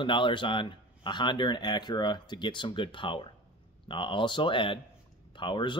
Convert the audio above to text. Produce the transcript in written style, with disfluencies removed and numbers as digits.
Dollars on a Honda and Acura to get some good power. Now, I'll also add, power is